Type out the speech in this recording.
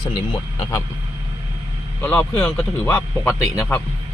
สนิมหมดนะครับ ก็รอบเครื่องก็ถือว่าปกตินะครับ